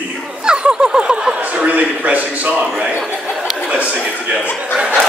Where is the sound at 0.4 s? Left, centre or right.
Centre.